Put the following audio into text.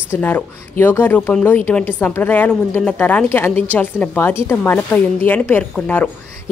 యోగా రూపంలో ఇటువంటి సంప్రదాయాలు ముందున్న తరానికి అందించాల్సిన బాధ్యత మనపై ఉంది అని పేర్కొన్నారు.